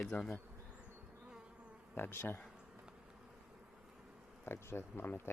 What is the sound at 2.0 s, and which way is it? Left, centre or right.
Speech, left.